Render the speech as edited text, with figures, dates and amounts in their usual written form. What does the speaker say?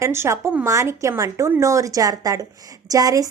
Shop మాణిక్యం అంటూ నోరు జారుతాడు. జారేసి.